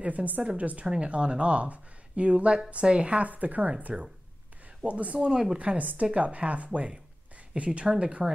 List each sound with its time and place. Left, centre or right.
0.0 s a woman's voice: right
0.8 s a woman's voice: right
4.8 s a woman's voice: right
5.3 s speech: centre
5.6 s a woman's voice: right